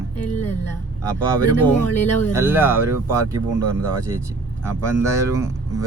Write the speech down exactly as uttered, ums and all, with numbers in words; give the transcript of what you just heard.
ഇല്ല ഇല്ല. അപ്പൊ അവര് ഇതിന്റെ പോകും. മുകളിലാ ഉയർന്നത്. അല്ല, അവര് പാർക്കിൽ പോകണ്ട പറഞ്ഞത് ആ ചേച്ചി. അപ്പൊ എന്തായാലും.